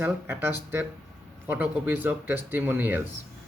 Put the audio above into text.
Self attested photocopies of testimonials.